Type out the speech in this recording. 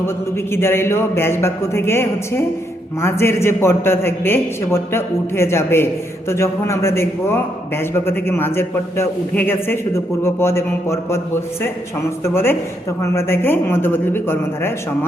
মধ্যপদলোপী কি দাঁড়াইলো? ব্যাস বাক্য থেকে হচ্ছে মাঝের যে পদটা থাকবে সে পদটা উঠে যাবে। তো যখন আমরা দেখব ব্যাস বাক্য থেকে মাঝের পদটা উঠে গেছে, শুধু পূর্বপদ এবং পরপদ বসছে সমস্ত পদে, তখন আমরা তাকে মধ্যপদলোপী কর্মধারয় সমাস।